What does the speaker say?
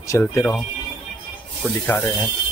चलते रहो, आपको दिखा रहे हैं।